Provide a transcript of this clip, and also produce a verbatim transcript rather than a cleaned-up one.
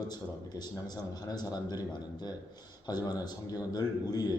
것처럼 이렇게 신앙생활을 하는 사람들이 많은데, 하지만 성경은 늘 우리에게